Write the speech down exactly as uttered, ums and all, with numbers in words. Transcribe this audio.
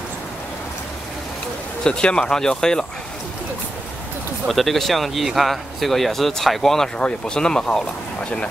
这天马上就要黑了，我的这个相机，你看这个也是采光的时候也不是那么好了啊，现在。